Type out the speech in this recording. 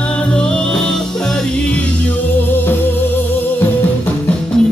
Cariño.